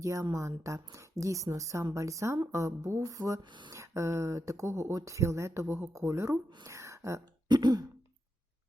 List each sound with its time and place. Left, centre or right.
0.0 s a woman's voice: right
6.7 s a sound: right
7.4 s throat clearing: right